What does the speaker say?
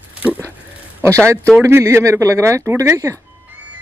और शायद तोड़ भी लिए, मेरे को लग रहा है। टूट गई क्या?